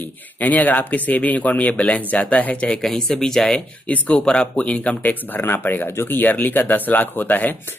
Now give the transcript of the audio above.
यानी अगर आपके सेविंग अकाउंट में ये बैलेंस जाता है, चाहे कहीं से भी जाए, इसके ऊपर आपको इनकम टैक्स भरना पड़ेगा, जो कि ईयरली का 10 लाख होता है।